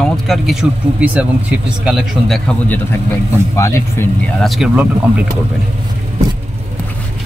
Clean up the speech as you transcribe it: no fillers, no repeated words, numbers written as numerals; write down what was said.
চমৎকার কিছু two piece এবং three piece collection দেখাবো, যেটা থাকবে একদম বাজেট ফ্রেন্ডলি। আর আজকের ব্লগটা কমপ্লিট করবেন।